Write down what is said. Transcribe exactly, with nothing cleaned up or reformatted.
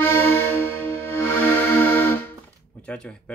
Muchachos, espero.